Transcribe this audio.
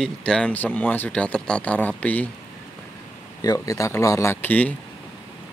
Dan semua sudah tertata rapi. Yuk kita keluar lagi.